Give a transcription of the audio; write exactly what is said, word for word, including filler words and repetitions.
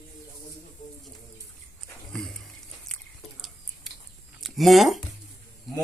မွန်။